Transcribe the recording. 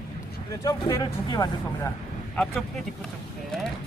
그래서 점프대를 두 개 만들 겁니다. 앞 점프대, 뒷 점프대.